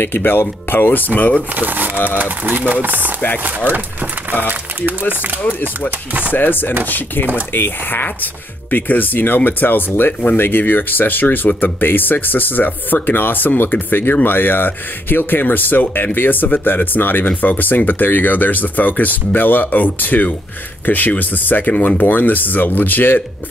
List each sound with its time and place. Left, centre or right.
0.0 s speech: left
1.5 s speech: right
5.9 s speech: right
6.3 s speech: left